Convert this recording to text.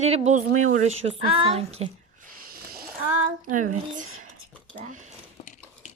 Bozmaya uğraşıyorsun Al. sanki. Al. Evet. Çıktı.